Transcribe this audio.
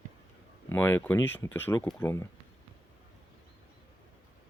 Має конічну та широку крону.